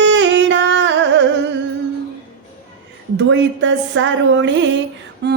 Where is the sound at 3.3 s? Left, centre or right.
Right.